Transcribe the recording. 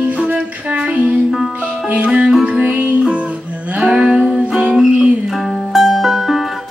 For crying, and I'm crazy for loving you.